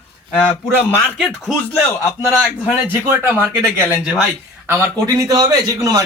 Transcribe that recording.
পুরো মার্কেট খুঁজলেও আপনারা এক ধরনের যে কোনো একটা মার্কেটে গেলেন যে ভাই আমার কোটি নিতে হবে, যে কোনো।